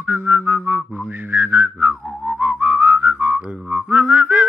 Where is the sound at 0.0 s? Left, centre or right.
Right.